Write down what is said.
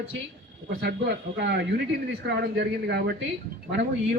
వచ్చి ఒక యూనిటీని తీసుకురావడం జరిగింది. కాబట్టి మనము ఈ